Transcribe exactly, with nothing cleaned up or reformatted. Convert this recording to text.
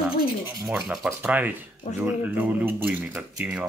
Любыми. Можно подправить Можно лю- лю- любыми, какими вам.